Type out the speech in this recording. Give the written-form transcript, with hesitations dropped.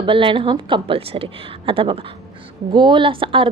Double line हा compulsory. आता बघा, गोल असा अर्धा.